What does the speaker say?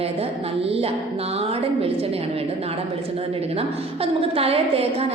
അതായത് നല്ല നാടൻ വെളിച്ചെണ്ണയാണ് വേണ്ടത്. നാടൻ വെളിച്ചെണ്ണ തന്നെ എടുക്കണം. അത് നമുക്ക് തലയെ തേക്കാൻ.